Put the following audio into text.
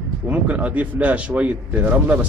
وممكن أضيف لها شوية رملة بس.